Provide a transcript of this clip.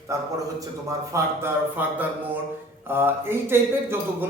তারপরে হচ্ছে তোমার ফার্দার, ফার্দার মোর, এই টাইপের যতগুলো।